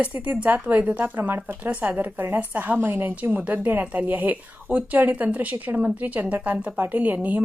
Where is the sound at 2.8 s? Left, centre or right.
Right.